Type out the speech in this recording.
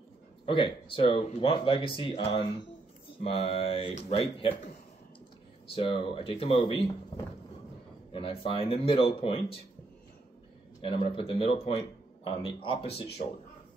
Okay, so we want Legacy on my right hip. So I take the Mobii and I find the middle point, and I'm gonna put the middle point on the opposite shoulder.